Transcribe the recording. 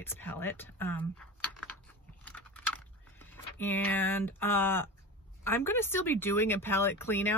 Palette. I'm going to still be doing a palette clean out.